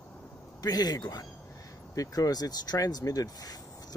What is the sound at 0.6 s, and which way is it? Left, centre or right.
Speech, left.